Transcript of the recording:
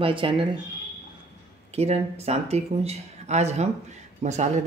My channel Kiran Shanti Kunj. आज हम मसाले।